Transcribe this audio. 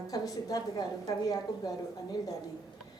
కవి సిద్ధార్థ్ గారు, కవి యాకూబ్ గారు, అనిల్ డాని.